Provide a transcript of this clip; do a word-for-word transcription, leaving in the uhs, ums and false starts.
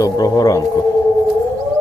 Доброго ранку.